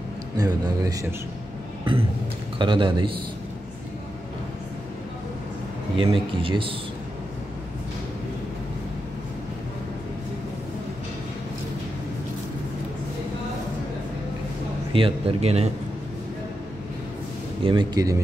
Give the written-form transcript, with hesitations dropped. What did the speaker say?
Evet arkadaşlar. Karadağ'dayız. Yemek yiyeceğiz. Fiyatlar gene yemek yediğimiz.